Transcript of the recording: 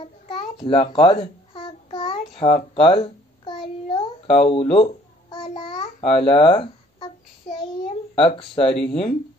لقد حق القول على أكثرهم۔